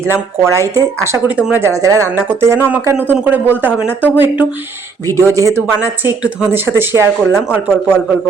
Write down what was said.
দিলাম কড়াইতে। আশা করি তোমরা যারা যারা রান্না করতে জানো আমাকে আর নতুন করে বলতে হবে না, তবু একটু ভিডিও যেহেতু বানাচ্ছি একটু তোমাদের সাথে শেয়ার করলাম অল্প অল্প অল্প অল্প।